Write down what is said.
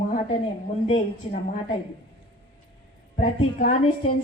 మాటనే ముందే ఇచ్చిన మాట ఇది. ప్రతి కాన్స్టిట్యున్సీ.